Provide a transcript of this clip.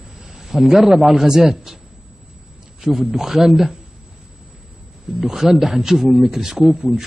هنجرب على الغازات. شوف الدخان ده، الدخان ده هنشوفه من الميكروسكوب.